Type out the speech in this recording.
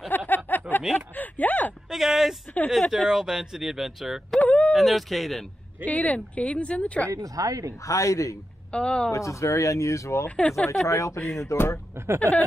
Who, me? Yeah. Hey guys, it's Daryl, Van City Adventure. Woohoo! And there's Caden. Caden's in the truck. Caden's hiding. Hiding. Oh. Which is very unusual because when I try opening the door.